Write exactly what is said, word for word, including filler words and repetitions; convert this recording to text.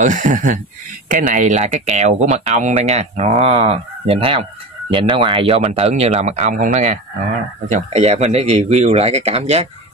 Cái này là cái kèo của mật ong đây nha. Đó, nhìn thấy không? Nhìn ở ngoài vô mình tưởng như là mật ong không đó nha. Đó, thấy chưa? Bây giờ mình để review lại cái cảm giác.